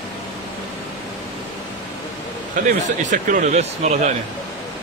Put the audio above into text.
خليهم يسكرونه بس مرة ثانية.